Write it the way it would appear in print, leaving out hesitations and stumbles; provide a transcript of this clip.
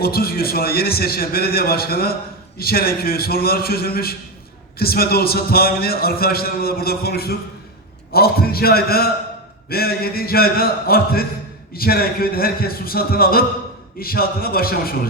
30 gün sonra yeni seçilen belediye başkanı İçerenköy'ün sorunları çözülmüş. Kısmet olursa tahmini arkadaşlarımla da burada konuştuk. 6. ayda veya 7. ayda artık İçerenköy'de herkes ruhsatını alıp inşaatına başlamış olacak.